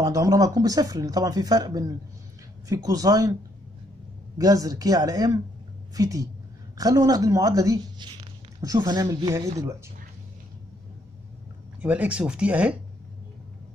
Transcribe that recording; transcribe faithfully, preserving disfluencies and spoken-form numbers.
طبعا ده عمرها ما تكون بصفر، لأن طبعا في فرق بين في cosine جذر K على M في T. خلونا ناخد المعادلة دي ونشوف هنعمل بيها إيه دلوقتي. يبقى ال X of T اهي.